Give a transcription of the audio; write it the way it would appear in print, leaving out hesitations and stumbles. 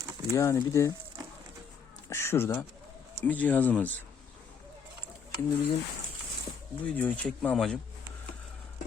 Yani bir de şurada bir cihazımız. Şimdi bizim bu videoyu çekme amacım.